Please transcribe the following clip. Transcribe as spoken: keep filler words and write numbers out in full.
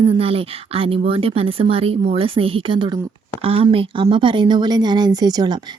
നിന്നാലേ അനുമോന്റെ മനസ്സ് മാറി മോളെ സ്നേഹിക്കാൻ തുടങ്ങും. ആ അമ്മേ, അമ്മ പറയുന്ന പോലെ ഞാൻ അനുസരിച്ചോളാം.